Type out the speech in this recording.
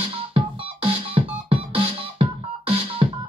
(no speech)